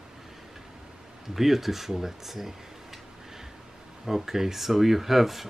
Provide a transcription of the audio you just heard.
Beautiful, let's say. Okay, so you have